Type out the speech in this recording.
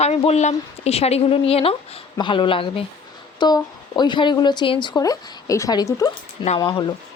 আমি বললাম এই শাড়িগুলো নিয়ে নাও, ভালো লাগবে। তো ওই শাড়িগুলো চেঞ্জ করে এই শাড়ি দুটো নেওয়া হলো।